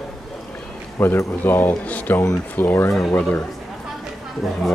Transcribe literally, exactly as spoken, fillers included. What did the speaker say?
Whether it was all stone flooring or whether it was more.